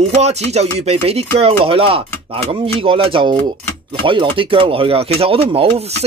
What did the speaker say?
瓜子就預備俾啲薑落去啦。嗱，咁呢個咧就可以落啲薑落去噶。其實我都唔係好識。